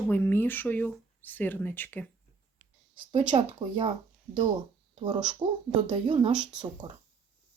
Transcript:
Вимішую сирнички. Спочатку я до творожку додаю наш цукор.